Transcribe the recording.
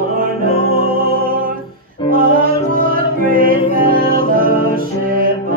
Nor north, but what great fellowship.